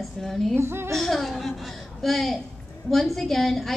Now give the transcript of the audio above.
Testimonies. But once again, I